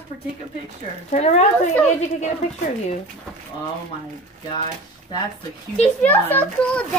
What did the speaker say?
Take a picture. Turn around so Angie can get a picture of you. Oh my gosh, that's the cutest She feels so cool.